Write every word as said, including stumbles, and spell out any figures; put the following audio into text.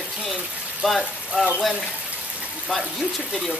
fifteen, but uh, when my YouTube video